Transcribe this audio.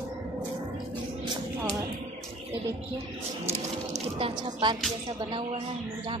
और ये देखिए कितना अच्छा पार्क जैसा बना हुआ है। हम लोग जहाँ।